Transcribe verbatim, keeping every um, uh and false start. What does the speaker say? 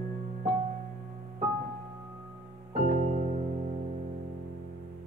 (no speech)